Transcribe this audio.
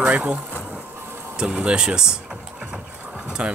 Rifle. Delicious. Time.